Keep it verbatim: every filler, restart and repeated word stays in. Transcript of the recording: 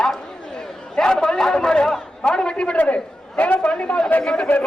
சேலம் பழனி மாடு மாடு வெற்றி பெற்றது. சேலம் பழனி மாடு.